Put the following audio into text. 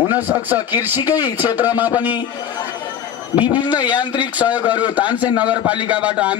हुन सक्छ कृषिकै क्षेत्रमा पनि विभिन्न यान्त्रिक सहयोगहरू तानसेन नगरपालिकाबाट।